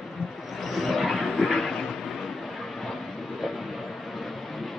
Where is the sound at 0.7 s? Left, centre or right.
Centre.